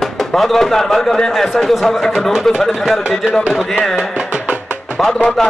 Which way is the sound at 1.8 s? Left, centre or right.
Centre.